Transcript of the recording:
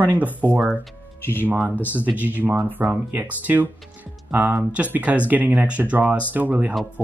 Running the 4 Jijimon. This is the Jijimon from EX2. Just because getting an extra draw is still really helpful.